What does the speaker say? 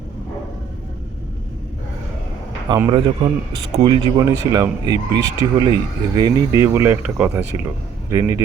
আমরা যখন স্কুল জীবনে ছিলাম, এই বৃষ্টি হলেই রেনি ডে বলে একটা কথা ছিল। Rainy day.